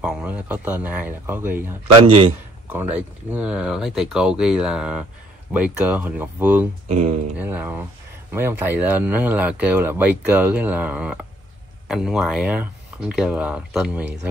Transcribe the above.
Phòng đó có tên ai là có ghi hết. Tên gì? Còn để lấy thầy cô ghi là Baker Huỳnh Ngọc Vương. Nghĩa là mấy ông thầy lên đó là kêu là Baker, cái là anh ngoài á, anh kêu là tên mày sao.